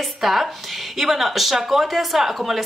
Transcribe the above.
Esta. Y bueno, šakotis, como les